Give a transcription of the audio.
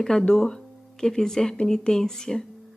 Pecador que fizer penitência.